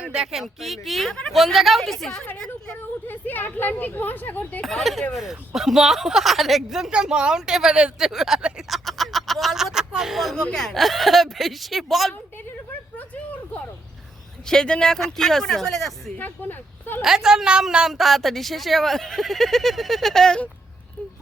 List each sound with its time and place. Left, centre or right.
0.0 s speech: centre
0.3 s speech: centre
3.1 s speech: left
4.6 s speech: centre
6.9 s a woman's voice: centre
8.7 s a sound: centre
10.3 s speech: centre
14.4 s speech: centre
16.1 s speech: left
17.0 s a woman's voice: centre
17.9 s speech: centre